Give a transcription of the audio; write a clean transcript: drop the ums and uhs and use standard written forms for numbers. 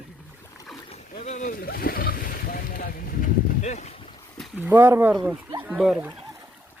बर बर बर बर बर.